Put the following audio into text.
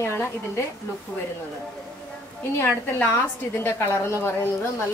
ആണ് ഇതിന്റെ ലുക്ക് വരുന്നത്. ഇനി അടുത്ത ലാസ്റ്റ് ഇതിന്റെ കളർ എന്ന് പറയുന്നത് നല്ല